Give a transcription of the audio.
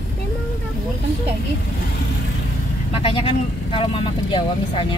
Memang Bule kan kayak gitu. Makanya kan kalau mama ke Jawa misalnya.